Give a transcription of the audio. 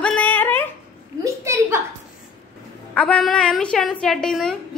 അപ്പൊ നേരെ mystery box. അപ്പൊ നമ്മൾ ആമിഷാണ് സ്റ്റാർട്ട് ചെയ്യുന്നത്.